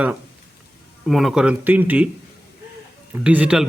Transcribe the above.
মনে করেন তিনটি ডিজিটাল।